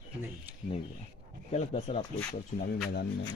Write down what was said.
नहीं। नहीं हुआ। क्या लगता है सर आपको इस बार चुनावी मैदान में?